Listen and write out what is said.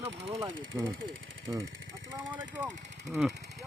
ভালো লাগে, ঠিক আছে? আসসালামু আলাইকুম। হুম।